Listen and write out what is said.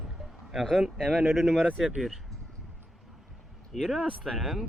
Bakın hemen ölü numarası yapıyor. Yürü aslanım.